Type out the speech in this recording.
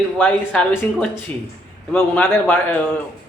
Bike servicing করছি এবং ওনাদের।